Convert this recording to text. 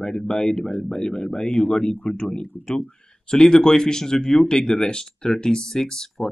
Divided by, divided by, divided by, you got equal to and equal to. So leave the coefficients of u, take the rest, 36,